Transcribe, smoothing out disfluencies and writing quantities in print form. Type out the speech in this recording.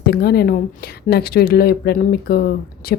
ఖచ్చితంగా నేను నెక్స్ట్ వీడియోలో ఎప్పుడైనా మీకు.